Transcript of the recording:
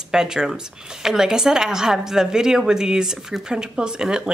Bedrooms. And like I said, I'll have the video with these free printables in it.